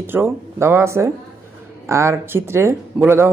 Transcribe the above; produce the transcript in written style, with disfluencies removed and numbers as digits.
চিত্র দেওয়া আছে, আর চিত্রে বলে দেওয়া।